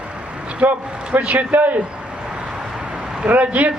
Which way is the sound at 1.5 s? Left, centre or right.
Right.